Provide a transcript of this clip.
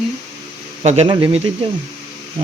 Pag ano, limited yun.